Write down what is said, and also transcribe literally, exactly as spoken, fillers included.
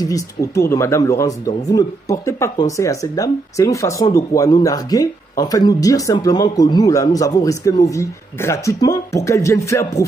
Autour de Madame Laurence Ndong. Vous ne portez pas conseil à cette dame. C'est une façon de quoi nous narguer. En fait, nous dire simplement que nous, là, nous avons risqué nos vies gratuitement pour qu'elle vienne faire profiter.